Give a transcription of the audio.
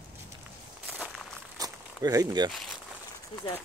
Where'd Hayden go? He's up.